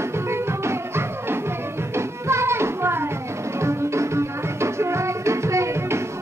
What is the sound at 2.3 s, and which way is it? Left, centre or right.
Music, right.